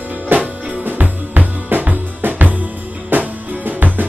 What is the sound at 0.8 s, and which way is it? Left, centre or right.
Music, right.